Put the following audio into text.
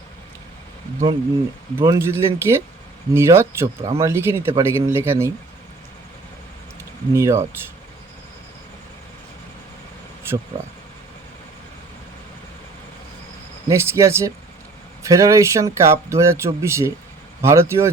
Bronze জিতলেন কে? নীরজ চোপড়া। আমরা লিখে নিতে পারি, এখানে লেখা নেই, নীরজ চোপড়া। নেক্সট কি আছে? ফেডারেশন কাপ 2024-এ ভারতীয়।